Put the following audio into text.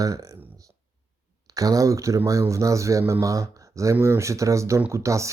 Kanały, które mają w nazwie MMA, zajmują się teraz Don Kutasją.